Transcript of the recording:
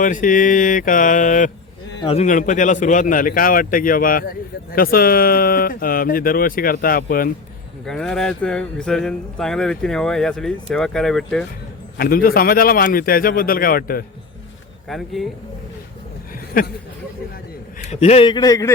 वर्षी का अजून गणपतीला सुरुवात नाही आली, काय वाटतं की बाबा कसं म्हणजे दरवर्षी करता आपण? गणरायाचं विसर्जन चांगल्या रीतीने व्हावं यासाठी सेवा करायला भेटते. आणि तुमच्या समाजाला मान मिळते, याच्याबद्दल काय वाटतं? कारण की ये इकडे इकडे.